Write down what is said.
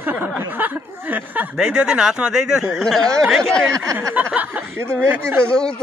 દઈ દો તેને હાથમાં દઈ દો. એ તો મેકી તો.